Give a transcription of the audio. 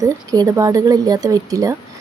കേടുപാടുകളില്ലാത്ത വെറ്റില.